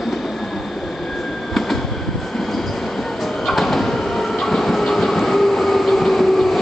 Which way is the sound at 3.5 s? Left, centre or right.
Centre.